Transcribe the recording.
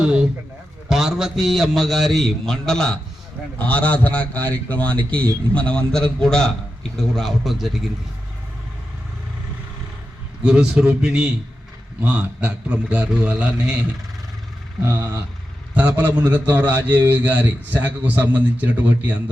పార్వతీ అమ్మగారి మండల ఆరాధనా కార్యక్రమానికి మనమందరం కూడా ఇక్కడకు రావటం జరిగింది. గురుస్వరూపిణి మా డాక్టర్ అమ్మ గారు, అలానే తలపల మునిరత్నం రాజేవి గారి శాఖకు సంబంధించినటువంటి అందరూ.